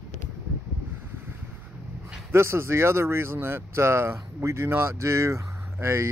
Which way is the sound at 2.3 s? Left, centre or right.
Right.